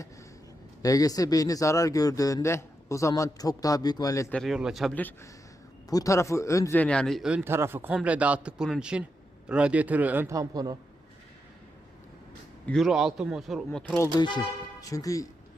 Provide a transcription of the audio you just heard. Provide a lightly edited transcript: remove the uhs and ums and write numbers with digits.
LGS beyni zarar gördüğünde o zaman çok daha büyük maliyetlere yol açabilir. Bu tarafı ön düzen, yani ön tarafı komple dağıttık bunun için. Radyatörü, ön tamponu. Euro 6 motor olduğu için. Çünkü